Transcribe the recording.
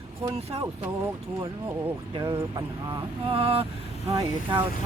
คนเศร้าโศกทั่วโลกเจอปัญหา ให้ชาวไทย